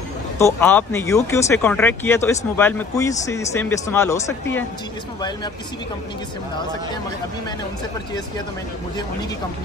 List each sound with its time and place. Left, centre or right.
0.6 s speech: centre